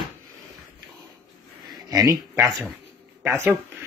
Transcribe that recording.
Annie, bathroom. Bathroom.